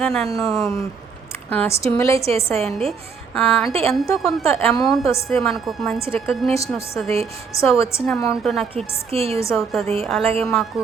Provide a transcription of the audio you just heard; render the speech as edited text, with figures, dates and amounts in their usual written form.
నన్ను స్టిమ్యులై చేశాయండి. అంటే ఎంతో కొంత అమౌంట్ వస్తే మనకు ఒక మంచి రికగ్నిషన్ వస్తుంది. సో వచ్చిన అమౌంట్ నా కిడ్స్కి యూజ్ అవుతుంది. అలాగే మాకు.